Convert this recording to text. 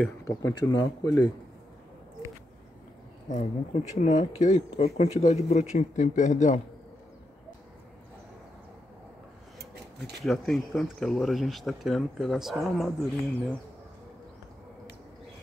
Para continuar a colheita. Ah, vamos continuar aqui aí. Olha a quantidade de brotinho que tem perto dela. Aqui já tem tanto que agora a gente tá querendo pegar só a armadurinha mesmo.